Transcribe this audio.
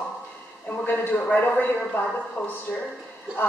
And we're going to do it right over here by the poster.